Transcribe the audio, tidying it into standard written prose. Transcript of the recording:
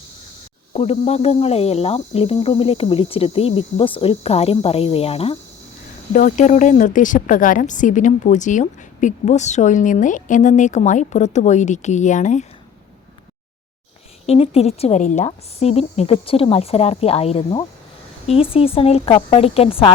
കുടുംബാംഗങ്ങളെയെല്ലാം living റൂമിലേക്ക് വിളിച്ചിരുത്തി big boss ഒരു കാര്യം പറയുകയാണ്. ഡോക്ടറുടെ നിർദ്ദേശപ്രകാരം സിബിനും പൂജയും ബിഗ് ബോസ് ഷോയിൽ നിന്ന് എന്നേക്കുമായി പുറത്തു പോയിരിക്കുകയാണ്. ഇനി തിരിച്ചു വരില്ല. സിബിൻ മികച്ചൊരു മത്സരാർത്ഥി ആയിരുന്നു. ഈ സീസണിൽ കപ്പടിക്കാൻ.